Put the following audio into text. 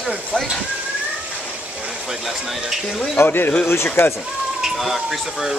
Fight? Fight last night. Oh, did? Who's your cousin? Christopher.